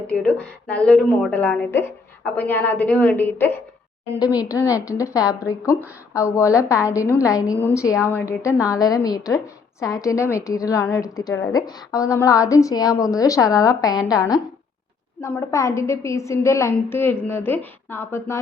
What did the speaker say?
പറ്റിയൊരു നല്ലൊരു മോഡലാണിത്. അപ്പോൾ ഞാൻ അതിന് വേണ്ടിയിട്ട് 2 മീറ്റർ നെറ്റിന്റെ ഫാബ്രിക്കും അതുപോലെ പാൻറ്റിനും ലൈനിങ്ങും ചെയ്യാൻ വേണ്ടിയിട്ട് 4.5 മീറ്റർ സാറ്റിന്റെ മെറ്റീരിയലാണ് എടുത്തിട്ടുള്ളത്. അപ്പോൾ നമ്മൾ ആദ്യം ചെയ്യാൻ പോകുന്നത് ഷറാറ പാൻറ്റാണ്. നമ്മുടെ പാൻറ്റിന്റെ പീസിന്റെ ലെങ്ത്ത് വരുന്നത് 44.